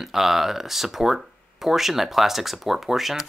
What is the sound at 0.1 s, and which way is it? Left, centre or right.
Speech, centre.